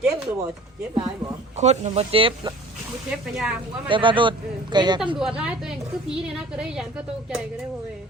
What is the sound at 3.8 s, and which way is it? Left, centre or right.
Speech, centre.